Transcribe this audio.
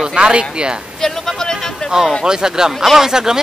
Narik dia. Jangan lupa follow Instagram. Oh, follow Instagram. Apa Instagramnya?